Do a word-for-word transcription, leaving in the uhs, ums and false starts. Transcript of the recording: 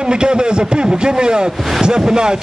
Together as a people. Give me uh, Zephaniah.